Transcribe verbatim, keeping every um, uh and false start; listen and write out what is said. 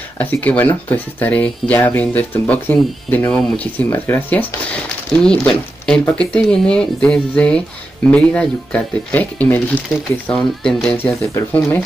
Así que bueno, pues estaré ya abriendo este unboxing. De nuevo, muchísimas gracias. Y bueno, el paquete viene desde Mérida, Yucatepec, y me dijiste que son tendencias de perfumes.